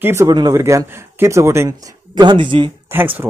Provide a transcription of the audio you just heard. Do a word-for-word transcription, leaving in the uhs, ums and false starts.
Keep supporting Love Gyan, keep supporting Gandhi ji. Thanks for.